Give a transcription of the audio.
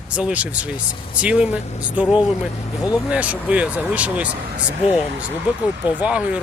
Залишившись цілими, здоровими. І головне, щоб ви залишились з Богом, з глибокою повагою.